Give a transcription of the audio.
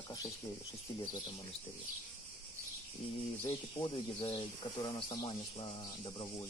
46 лет в этом монастыре. И за эти подвиги, за которые она сама несла добровольно,